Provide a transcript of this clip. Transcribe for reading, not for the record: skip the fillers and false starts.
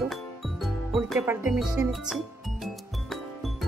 উল্টে পাল্টে মিশিয়ে নিচ্ছি।